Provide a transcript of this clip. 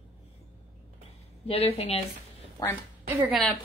The other thing is, if you're gonna